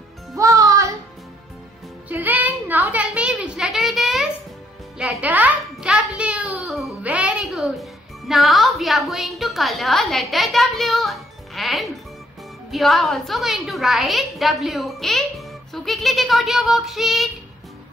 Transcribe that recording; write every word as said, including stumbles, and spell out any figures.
Wall. Children, now tell me which letter it is? Letter W. Very good. Now we are going to color letter W and we are also going to write W. Okay. So quickly take out your worksheet.